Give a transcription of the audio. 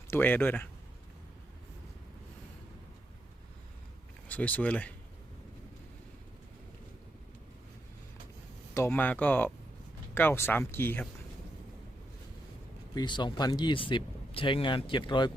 ตู้แอร์ด้วยนะ สวย ๆ เลย ต่อมาก็ 93G ครับ ปี 2020 ใช้งาน 700